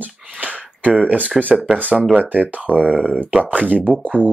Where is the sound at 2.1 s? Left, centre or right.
Right.